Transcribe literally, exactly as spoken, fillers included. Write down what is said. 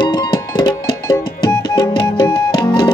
(no speech)